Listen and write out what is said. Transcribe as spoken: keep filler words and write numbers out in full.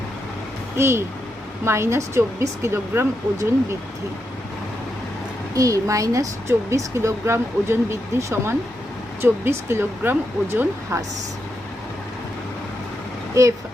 ই minus চব্বিশ kilogram ওজন বৃদ্ধি। ই মাইনাস চব্বিশ কিলোগ্রাম ওজন বৃদ্ধি সমান চব্বিশ কিলোগ্রাম ওজন হ্রাস। এফ।